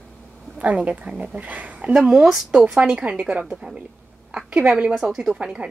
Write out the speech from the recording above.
Aniket Khandekar. The most તોફાની ખાંડેકર of the family? આખી ફેમિલીમાં સૌથી તોફાની.